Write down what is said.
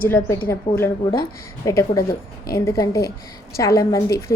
ఫ్రిడ్జ్లో పెట్టిన పూలను కూడా పెట్టకూడదు. ఎందుకంటే చాలామంది.